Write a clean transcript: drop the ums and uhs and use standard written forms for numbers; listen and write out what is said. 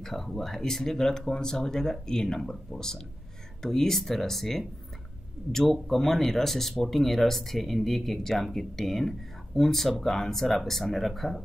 लिखा हुआ है, इसलिए गलत कौन सा हो जाएगा, ए नंबर पोर्शन। तो इस तरह से जो common errors, spotting errors थे एनडीए के एग्जाम के 10, उन सब का आंसर आपके सामने रखा।